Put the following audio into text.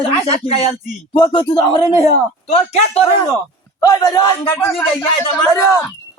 আটকাই আনছি। তুই কই তুই আমারে নেই। তোর কে তোর নো? ওই ভাই। গাড়ি নিয়ে যাই। বাইরে।